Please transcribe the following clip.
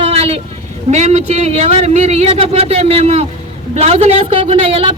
మేము ఎవరు మీరు ఇవ్వకపోతే మేము బ్లౌజులు వేసుకోకుండా ఎలా?